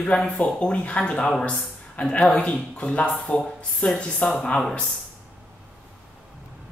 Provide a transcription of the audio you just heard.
Running for only 100 hours, and LED could last for 30,000 hours.